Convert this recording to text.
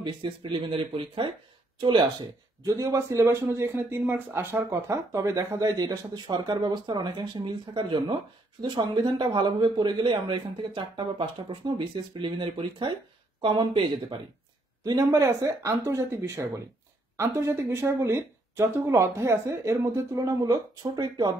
BCS preliminary পরীক্ষায় চলে আসে। যদিও বা সিলেবাস অনুযায়ী এখানে 3 মার্কস আসার কথা, তবে দেখা যায় যে এটার সাথে সরকার ব্যবস্থার অনেকাংশে মিল থাকার জন্য শুধু সংবিধানটা ভালোভাবে পড়ে গেলেই আমরা এখান থেকে 4টা বা 5টা প্রশ্ন বিসিএস প্রিলিমিনারি পরীক্ষায় কমন পেয়ে যেতে পারি। 2 নম্বরে আছে আন্তর্জাতিক বিষয়াবলী। আন্তর্জাতিক বিষয়াবলীর যতগুলো অধ্যায় আছে এর মধ্যে তুলনামূলক ছোট একটি অধ্যায়।